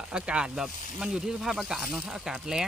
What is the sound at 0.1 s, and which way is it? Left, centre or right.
Speech, right.